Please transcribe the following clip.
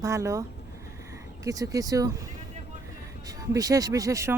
ভালো। কিছু কিছু বিশেষ বিশেষ।